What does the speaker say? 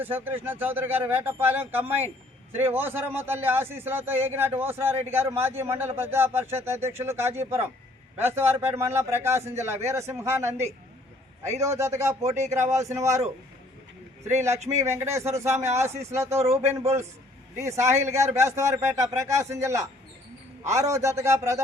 శివకృష్ణ చౌదరి గారు వేటపాలెం కమ్మైన్ శ్రీ ఓసరమ్మ తల్లి ఆశీస్సులతో ఏగినాటి ఓసరారెడ్డి గారు మాజీ మండల ప్రజా పరిషత్ అధ్యక్షులు కాజీపురం బేస్తవారిపేట మండలం ప్రకాశం జిల్లా వీరసింహ నంది. ఐదో జతగా పోటీకి రావాల్సిన వారు శ్రీ లక్ష్మీ వెంకటేశ్వర స్వామి ఆశీస్సులతో Reuben bulls D Sahil గారు బేస్తవారిపేట ప్రకాశం జిల్లా. ఆరో జతగా.